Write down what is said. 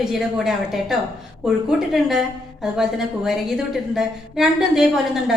രുചിയുടെ കൂടെ ആവട്ടെ കേട്ടോ. പുഴുക്കൂട്ടിട്ടുണ്ട്, അതുപോലെ തന്നെ കൂവരകീത് ഇട്ടിട്ടുണ്ട്. രണ്ടും ഇതേപോലെ ഒന്ന്.